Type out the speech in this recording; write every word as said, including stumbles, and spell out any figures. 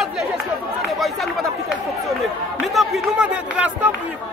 Vle jesyon fonksyone, bon, ici, nous pas quitter le fonctionner. Mais tant pis, nous demandons grâce, tant pis.